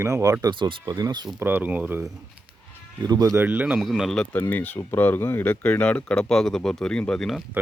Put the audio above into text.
Water source பார்த்திங்கன்னா சூப்பராக இருக்கும். ஒரு 20 அடியில் நமக்கு நல்ல தண்ணி சூப்பராக இருக்கும். இடைக்கழிநாடு கடப்பாக்கத்தை பொறுத்த வரைக்கும் பார்த்திங்கன்னா.